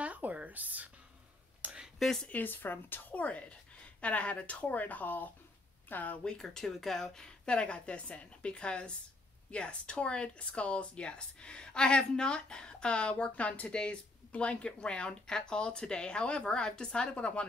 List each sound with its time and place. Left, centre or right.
0.0 s a sound: right
2.2 s a woman's voice: left
6.2 s speech: centre